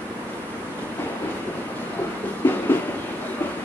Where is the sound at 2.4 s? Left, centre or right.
Left.